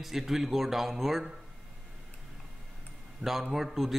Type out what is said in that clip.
It will go downward to this.